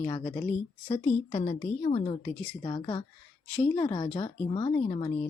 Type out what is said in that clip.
ಯಾಗದಲ್ಲಿ ಸತಿ ತನ್ನ ದೇಹವನ್ನು ತ್ಯಜಿಸಿದಾಗ ಶೈಲರಾಜ ಹಿಮಾಲಯನ ಮನೆಯಲ್ಲಿ.